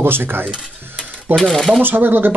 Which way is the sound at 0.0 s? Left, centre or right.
Right.